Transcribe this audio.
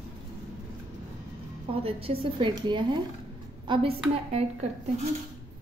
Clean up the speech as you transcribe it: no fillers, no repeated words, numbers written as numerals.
बहुत अच्छे से फेंट लिया है। अब इसमें ऐड करते हैं।